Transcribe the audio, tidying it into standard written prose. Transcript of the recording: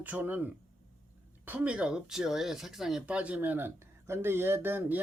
초는 품위가 없지요. 색상이 빠지면은. 근데 얘는.